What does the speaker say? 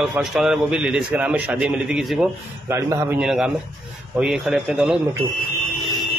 First owner है, वो भी लेडीज़ के नाम है, शादी मिली थी किसी को, गाड़ी में हाफ इंजन का काम है। और ये खड़े अपने दोनों मिट्टू।